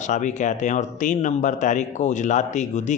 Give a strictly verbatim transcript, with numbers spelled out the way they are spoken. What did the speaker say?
भी कहते हैं। और तीन नंबर तहरीक को उजलाती गुदी।